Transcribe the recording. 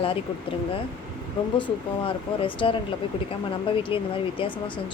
கிளறி கொடுத்துருங்க. ரொம்ப சூப்பராக இருக்கும். ரெஸ்டாரண்ட்டில் போய் குடிக்காமல் நம்ம வீட்லேயே இந்த மாதிரி வித்தியாசமாக செஞ்சு.